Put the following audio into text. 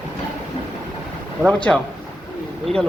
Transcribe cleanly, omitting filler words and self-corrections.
কথা বুঝছো? এই গেল।